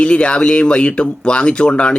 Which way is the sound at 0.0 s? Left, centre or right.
Left.